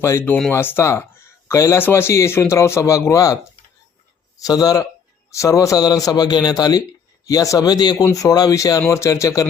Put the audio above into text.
दुपारी 2 वाजता कैलासवासी यशवंतराव सभागृहात सदर सर्वसाधारण सभा घेण्यात आली. या सभेत एकूण 16 विषयांवर चर्चा करण्यात.